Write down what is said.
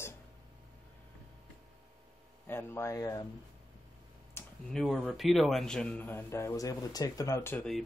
And my newer Rapido engine, and I was able to take them out to the